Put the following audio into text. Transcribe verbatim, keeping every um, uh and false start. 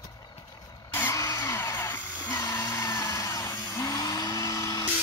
(no speech)